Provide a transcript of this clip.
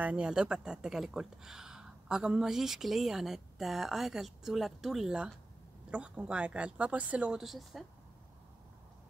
Nii-öelda õpetajad tegelikult. Aga ma siiski leian, et aeg-ajalt tuleb tulla, rohkem kui aeg-ajalt, vabasse loodusesse.